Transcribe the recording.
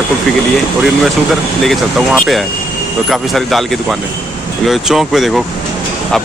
कुल्फी के लिए, और इनमें से उधर लेके चलता हूँ, वहाँ पे है तो काफ़ी सारी दाल की दुकानें। चौक पे देखो।